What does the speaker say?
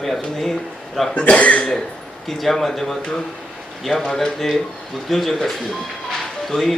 आम्ही अजूनही राखून ठेवलेले आहेत की ज्या माध्यमातून या भागातले उद्योजक असतील तोही.